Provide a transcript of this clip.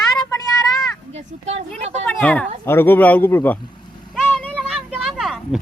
கார பணியாரம், இனிப்பு பணியாரம். அவரை கூப்பிடு, அவரை கூப்பிடுப்பா. ஏய், நீல வாங்க, இங்க வாங்க.